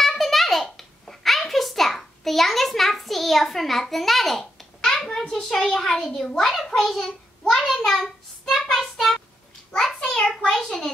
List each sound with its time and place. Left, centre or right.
0.0 s babbling: centre
5.3 s a child's voice: centre
7.1 s child singing: centre
8.7 s a sound: centre